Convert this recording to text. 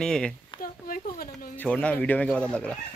नहीं है। तो मेरे को बनाना। छोड़ना, वीडियो में क्या पता लग रहा।